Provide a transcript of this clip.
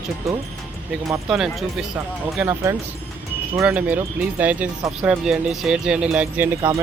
చుట్టూ మీకు మొత్తం నేను చూపిస్తాను. ఓకేనా ఫ్రెండ్స్? చూడండి మీరు ప్లీజ్ దయచేసి సబ్స్క్రైబ్ చేయండి, షేర్ చేయండి, లైక్ చేయండి, కామెంట్.